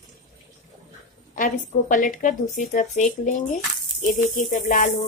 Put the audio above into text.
अब इसको पलटकर दूसरी तरफ सेक लेंगे। ये देखिए सब लाल हो।